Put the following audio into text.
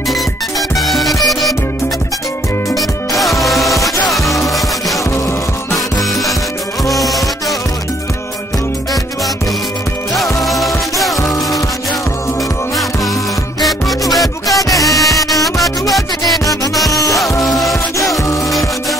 Hebu tuepukane na watu wa fitina mama.